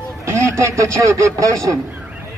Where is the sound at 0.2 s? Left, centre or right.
Right.